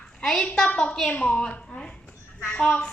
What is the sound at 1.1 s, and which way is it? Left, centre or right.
Speech, centre.